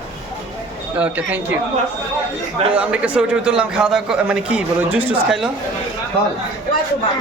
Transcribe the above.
Okay, thank you. তো আমরা একটু ছবি টবি তুললাম, খাওয়া দাওয়া মানে কি বলো, জুস টুস খাইলো।